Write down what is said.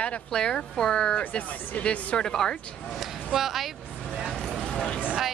Had a flair for this sort of art? Well, I